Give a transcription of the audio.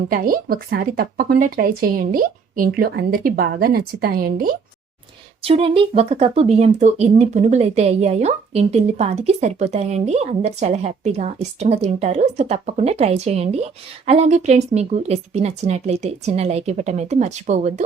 ఉంటాయి. ఒకసారి తప్పకుండా ట్రై చేయండి. ఇంట్లో అందరికీ బాగా నచ్చుతాయండి. చూడండి, ఒక కప్పు బియ్యంతో ఎన్ని పునుగులు అయితే అయ్యాయో ఇంటిల్లి పాదికి సరిపోతాయండి. అందరు చాలా హ్యాపీగా ఇష్టంగా తింటారు. సో తప్పకుండా ట్రై చేయండి. అలాగే ఫ్రెండ్స్, మీకు రెసిపీ నచ్చినట్లయితే చిన్న లైక్ ఇవ్వటం అయితే మర్చిపోవద్దు.